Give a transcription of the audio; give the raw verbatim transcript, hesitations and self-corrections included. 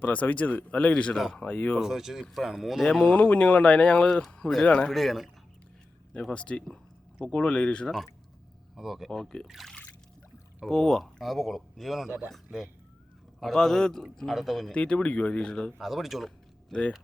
പ്രസവിച്ചത് അല്ലേ ഗിരീഷേട്ടാ? അയ്യോ. പ്രസവിച്ചത് ഇപ്പോഴാണ്. മൂന്ന് ദേ മൂന്ന് കുഞ്ഞുങ്ങളുണ്ട്. അതിനെ ഞങ്ങൾ വിടുകയാണ്. വിടുകയാണ്. ഫസ്റ്റ് പൊക്കോളൂ അല്ലേ ഗിരീഷേട്ടാ? അതൊക്കെ. ഓക്കെ, പോവാ. അത് പൊക്കോളും, ജീവനുണ്ട്. ദേ. അപ്പൊ അത് അടുത്ത കുഞ്ഞ്. തീറ്റ പിടിക്കുവോ ഗിരീഷേട്ടാ? അത് പിടിച്ചോളും. ദേ.